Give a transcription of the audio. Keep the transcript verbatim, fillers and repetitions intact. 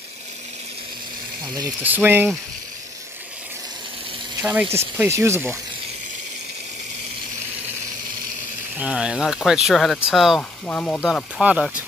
Underneath the swing. Try to make this place usable. Alright, I'm not quite sure how to tell when I'm all done a product.